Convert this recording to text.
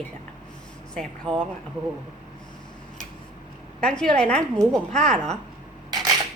ดอะ แสบท้องอะโอ้โห ตั้งชื่ออะไรนะ หมูห่มผ้าเหรอ?